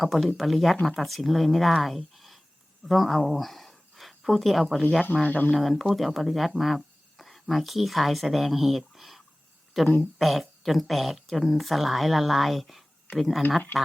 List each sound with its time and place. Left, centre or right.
0.0 s speech: centre
5.2 s speech: left
5.5 s speech: centre